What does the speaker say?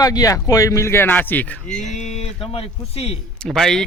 ગયા કોઈ મિલ ગયા નાસિક. એ તમારી ખુશી. ભાઈ.